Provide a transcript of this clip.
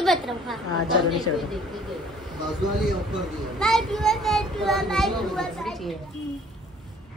हाँ चलो नीचे रखो। बाजू वाली ऊपर दी। Bye.